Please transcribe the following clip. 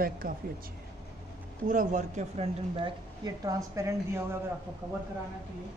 Back काफ़ी अच्छी है, पूरा वर्क है front end back. ये ट्रांसपेरेंट दिया हुआ है, अगर आपको कवर कराना है तो ये।